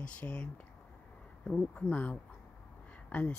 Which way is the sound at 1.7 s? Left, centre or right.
Centre.